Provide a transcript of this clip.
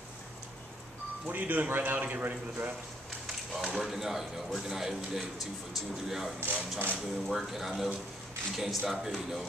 What are you doing right now to get ready for the draft? Working out, you know, working out every day, 2 for 2 or 3 hours. You know, I'm trying to put in work, and I know you can't stop here. You know,